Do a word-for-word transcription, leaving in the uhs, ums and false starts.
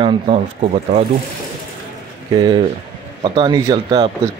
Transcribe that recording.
जानता हूँ उसको बता दूँ कि पता नहीं चलता आपको।